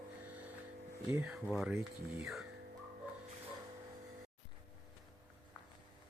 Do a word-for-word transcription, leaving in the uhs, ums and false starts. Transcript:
І варить їх.